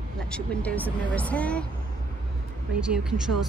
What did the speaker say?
Electric windows and mirrors here. Radio controls.